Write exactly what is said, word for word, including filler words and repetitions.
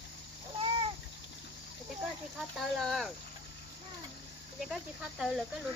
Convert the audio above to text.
Cái có chỉ khó tờ rồi. Cái có chỉ khó tờ là cái.